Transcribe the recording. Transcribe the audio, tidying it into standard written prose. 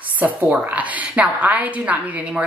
Sephora. Now, I do not need any more